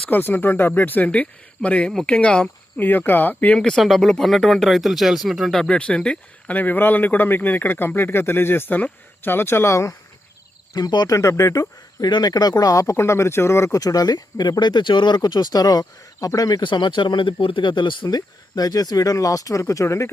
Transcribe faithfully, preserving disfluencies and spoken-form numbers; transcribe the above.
చేసుకోవాల్సినటువంటి అప్డేట్స్ ఏంటి, మరి ముఖ్యంగా ఈ యొక్క పిఎం కిసాన్ డబ్బులు పడినటువంటి రైతులు చేయాల్సినటువంటి అప్డేట్స్ ఏంటి అనే వివరాలన్నీ కూడా మీకు నేను ఇక్కడ కంప్లీట్గా తెలియజేస్తాను. చాలా చాలా ఇంపార్టెంట్ అప్డేటు. వీడియోని ఎక్కడా కూడా ఆపకుండా మీరు చివరి వరకు చూడాలి. మీరు ఎప్పుడైతే చివరి వరకు చూస్తారో అప్పుడే మీకు సమాచారం అనేది పూర్తిగా తెలుస్తుంది. దయచేసి వీడియోని లాస్ట్ వరకు చూడండి.